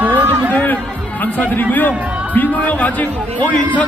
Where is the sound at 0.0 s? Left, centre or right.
Right.